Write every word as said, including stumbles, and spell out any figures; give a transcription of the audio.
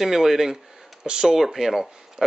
Simulating a solar panel.